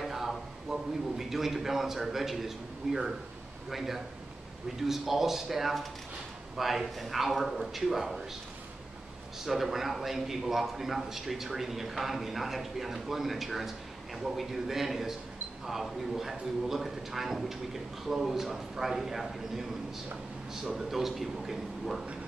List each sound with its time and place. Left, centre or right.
0.0 s a man's voice: centre
9.4 s a man's voice: centre
20.6 s a man's voice: centre